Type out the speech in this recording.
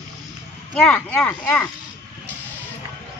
Ya.